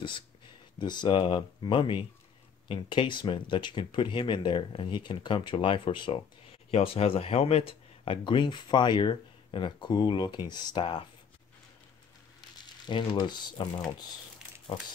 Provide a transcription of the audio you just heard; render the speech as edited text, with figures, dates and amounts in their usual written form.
This mummy encasement that you can put him in there and he can come to life or so. He also has a helmet, a green fire, and a cool looking staff. Endless amounts of